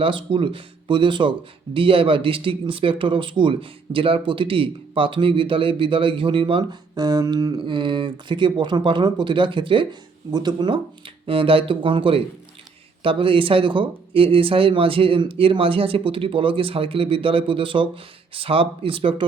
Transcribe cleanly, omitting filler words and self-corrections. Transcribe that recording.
School পরিদর্শক DI বা district inspector of school জেলার প্রতিটি প্রাথমিক বিদ্যালয়ে বিদ্যালয় গৃহ নির্মাণ থেকে পঠন পাঠন প্রতিটা ক্ষেত্রে গুরুত্বপূর্ণ দায়িত্ব গ্রহণ করে। তারপরে এসআই দেখো, এসআইয়ের মাঝে, এর মাঝে আছে প্রতিটি ব্লকে সার্কেলের বিদ্যালয় পরিদর্শক, সাব ইন্সপেক্টর।